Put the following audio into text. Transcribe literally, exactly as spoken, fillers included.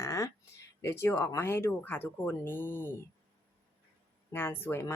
เดี๋ยวจิวออกมาให้ดูค่ะทุกคนนี่ งานสวยมาก